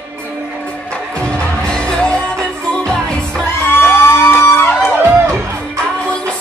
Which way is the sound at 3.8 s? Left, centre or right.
Left.